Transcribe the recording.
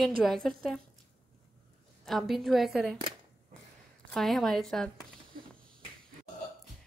Enjoy करते हैं, आप भी इंजॉय करें, खाएं हमारे साथ।